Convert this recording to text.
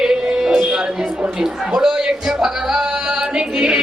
నమస్కారం చేసుకోండి. బోలో యజ్ఞ భగవానికి.